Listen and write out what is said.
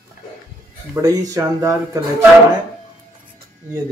बड़े ही शानदार कलेक्शन है ये।